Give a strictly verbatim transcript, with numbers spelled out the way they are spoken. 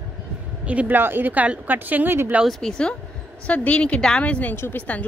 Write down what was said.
ఇది బ్లౌ ఇది కట్టు చెంగు, ఇది blouse piece. So దీనికి డ్యామేజ్ నేను చూపిస్తాను.